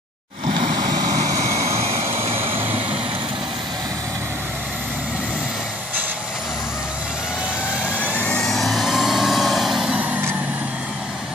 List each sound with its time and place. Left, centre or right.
0.7 s vehicle: right
7.8 s vehicle: left
8.4 s vehicle: centre